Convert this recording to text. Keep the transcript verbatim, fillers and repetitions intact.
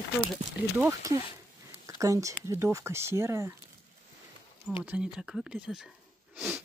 Тоже рядовки. Какая-нибудь рядовка серая. Вот они так выглядят.